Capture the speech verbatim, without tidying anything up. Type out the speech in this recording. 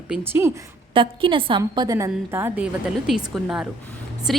సమర్పించి తక్కిన సంపదనంతా దేవతలు తీసుకున్నారు. శ్రీ.